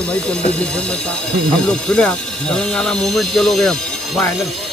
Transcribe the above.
मैं तेलुगु देशम में था। हम लोग सुने, आप तेलंगाना मूवमेंट के लोग हैं हम। वहाँ।